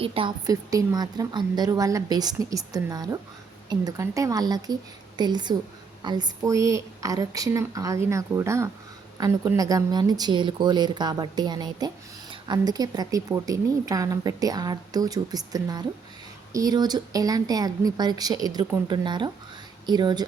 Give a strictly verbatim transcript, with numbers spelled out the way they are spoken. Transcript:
ఈ top fifteen మాత్రం అందరూ వాళ్ళ బెస్ట్ని ఇస్తున్నారు. ఎందుకంటే వాళ్ళకి తెలుసు, అలసిపోయే అరక్షణం ఆగినా కూడా అనుకున్న గమ్యాన్ని చేరుకోలేరు కాబట్టి అని అయితే. అందుకే ప్రతి పోటీని ప్రాణం పెట్టి ఆడుతూ చూపిస్తున్నారు. ఈరోజు ఎలాంటి అగ్ని పరీక్ష ఎదుర్కొంటున్నారో ఈరోజు.